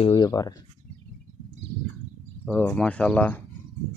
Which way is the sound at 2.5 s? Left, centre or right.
Centre.